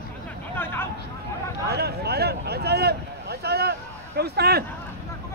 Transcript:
Go stand。